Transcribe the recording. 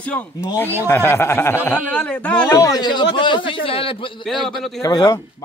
No, dale, dale, dale. No, yo no puedo decir, ¿Qué pasó?